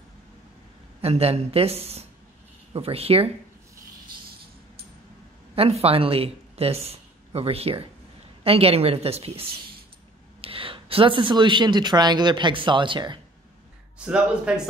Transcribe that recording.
And then this over here. And finally, this over here. And getting rid of this piece. So that's the solution to triangular peg solitaire. So that was peg